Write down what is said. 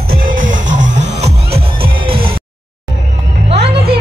வாங்க.